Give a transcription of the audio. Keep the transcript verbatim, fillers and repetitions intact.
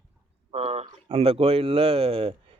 ஆ. அந்த கோயிலில்.